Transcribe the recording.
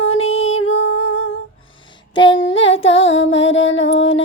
నీవు, తెల్ల తామరలోన.